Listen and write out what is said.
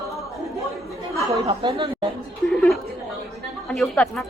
거의 다 뺐는데. 아니, 여기까지만.